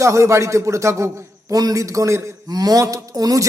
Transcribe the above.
হয়ে বাড়িতে পড়ে থাকুক, পণ্ডিতগণের মত অনুযায়ী।